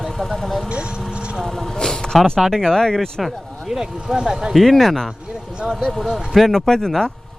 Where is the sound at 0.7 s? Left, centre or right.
Right.